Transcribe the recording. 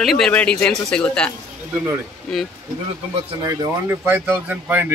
ಬೇರೆ ಬೇರೆ ಡಿಸೈನ್ಸು ಸಿಗುತ್ತೆ. ಇದು ನೋಡಿ, ಇದು ತುಂಬಾ ಚೆನ್ನಾಗಿದೆ. ಓನ್ಲಿ 5500.